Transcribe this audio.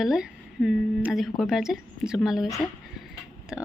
আজি শুকুৰবাৰ যে জুম্মা লগাইছে। তো।